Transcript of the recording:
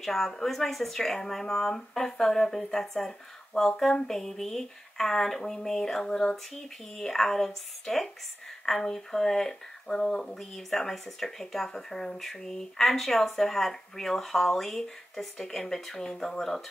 Job. It was my sister and my mom. I had a photo booth that said, "Welcome baby," and we made a little teepee out of sticks, and we put little leaves that my sister picked off of her own tree, and she also had real holly to stick in between the little